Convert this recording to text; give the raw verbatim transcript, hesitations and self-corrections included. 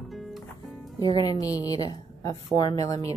You're gonna need a four millimeter.